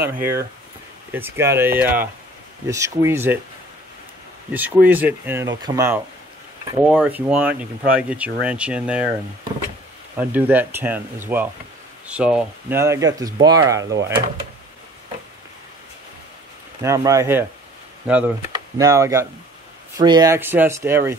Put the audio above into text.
Here, it's got a, you squeeze it and it'll come out. Or if you want, you can probably get your wrench in there and undo that 10 as well. So now that I got this bar out of the way, now I'm right here. Now I got free access to everything.